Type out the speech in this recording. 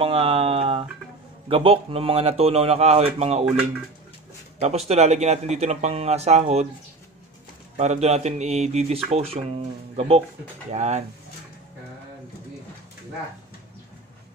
Mga gabok ng mga natunaw na kahoy at mga uling. Tapos ito lalagyan natin dito ng pangsahod para doon natin i-dispose yung gabok. Yan. Yan. Sige. Na.